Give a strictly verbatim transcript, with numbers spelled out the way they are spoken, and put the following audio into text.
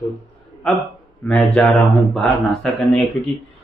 तो अब मैं जा रहा हूँ बाहर नाश्ता करने, क्योंकि।